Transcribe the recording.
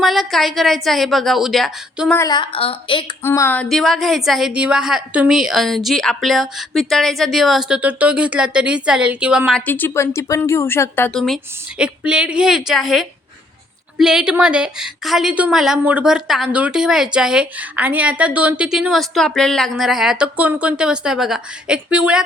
तुम्हाला काय करायचं आहे बघा, उद्या तुम्हाला एक दिवा घ्यायचा आहे. दिवा हा तुम्ही जी आपल्या पितळेचा दिवा असतो तर तो घेतला तरी चालेल किंवा मातीची पंथी पण घेऊ शकता तुम्ही. एक प्लेट घ्यायची आहे. प्लेटमध्ये खाली तुम्हाला मूठभर तांदूळ ठेवायचे आहे आणि आता 2 ते 3 वस्तू आपल्याला लागणार आहे. आता कोणकोणत्या वस्तू आहे बघा. एक पिवळ्या.